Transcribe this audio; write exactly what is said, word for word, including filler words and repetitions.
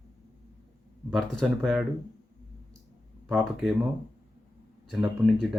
భర్త చనిపోయాడు. పాపకేమో చిన్నప్పటి నుంచి.